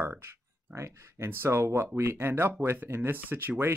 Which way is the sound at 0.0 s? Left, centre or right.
Right.